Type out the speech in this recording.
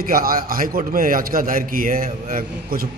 High court में याचिका दायर की है, कुछ।